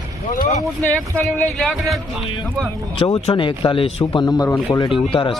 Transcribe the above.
1441 લઈ. 1441, super number 1 quality ઉતારા.